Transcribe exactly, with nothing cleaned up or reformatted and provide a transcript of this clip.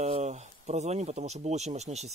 Прозвоним, потому что был очень мощнейший.